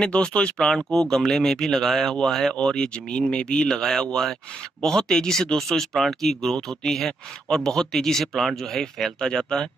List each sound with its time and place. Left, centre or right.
0.0 s speech: centre